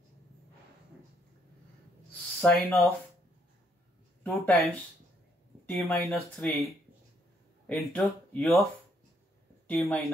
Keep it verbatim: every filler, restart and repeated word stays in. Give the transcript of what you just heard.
Sine of two times t minus three into u of t minus.